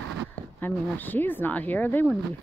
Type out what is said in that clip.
I mean, if she's not here, they wouldn't be